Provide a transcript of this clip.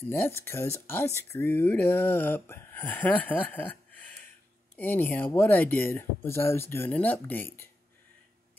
And that's because I screwed up. Anyhow, what I did was I was doing an update.